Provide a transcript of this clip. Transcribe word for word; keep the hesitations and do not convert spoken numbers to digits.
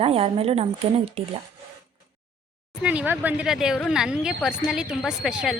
ಯಾರ ಮೇಲೂ ನಂಬಿಕೆನೂ ಇಟ್ಟಿಲ್ಲ. ನಾನು ಇವಾಗ ಬಂದಿರೋ ದೇವರು ನನಗೆ ಪರ್ಸ್ನಲಿ ತುಂಬ ಸ್ಪೆಷಲ್.